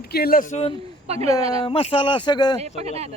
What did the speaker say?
की लसूण, मसाला सगळं.